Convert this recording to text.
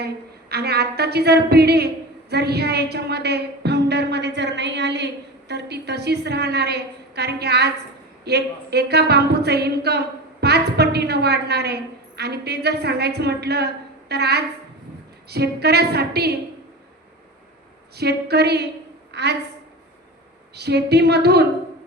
आणि आत्ताची जर पिढी जर ह्या याच्यामध्ये फाउंडरमध्ये जर नाही आली तर ती तशीच राहणार आहे, कारण की आज एका बांबूचं इन्कम 5 पटीनं वाढणार आहे. आणि ते जर सांगायचं म्हटलं तर आज शेतकऱ्यासाठी, शेतकरी आज शेतीमधून.